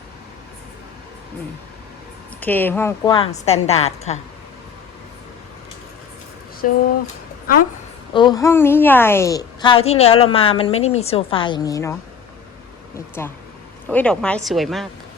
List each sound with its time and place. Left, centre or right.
2.4 s a woman's voice: centre
6.6 s speech: left
8.1 s a woman's voice: centre
13.2 s a woman's voice: centre